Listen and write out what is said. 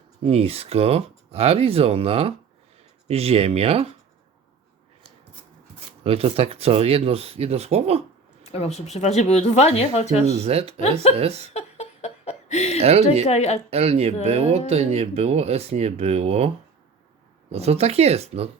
Nisko. Arizona. Ziemia. Ale to tak co, jedno słowo? No, przeważnie były dwa, nie? Chociaż. Z, S, S. L nie, Czekaj, a L nie było, T nie było, S nie było. No to tak jest. No.